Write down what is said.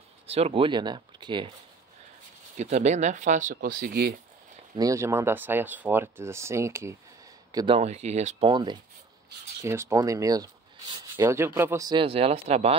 Se orgulha, né? Porque também não é fácil conseguir ninhos de mandaçaias fortes assim, que dão, que respondem mesmo. Eu digo para vocês, elas trabalham.